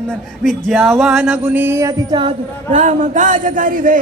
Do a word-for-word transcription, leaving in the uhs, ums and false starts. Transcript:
विद्यावान गुणी अति चातुर राम काज करिवे.